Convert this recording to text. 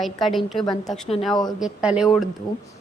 Wild card entry ಬಂದ ತಕ್ಷಣ ಅವ್ರಿಗೆ ತಲೆ ಒಡೆದು.